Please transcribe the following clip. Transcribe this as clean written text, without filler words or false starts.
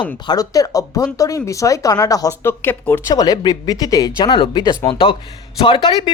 ভারতের অভ্যন্তরীণ বিষয়ে কানাডা হস্তক্ষেপ করছে বলে বিবৃতিতে জানালো বিদেশ মন্ত্রক। সরকারি।